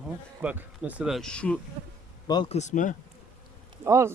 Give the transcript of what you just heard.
Bak mesela şu bal kısmı Az.